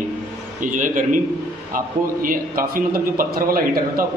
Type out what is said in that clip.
ये जो है गर्मी आपको ये काफ़ी मतलब जो पत्थर वाला हीटर होता है।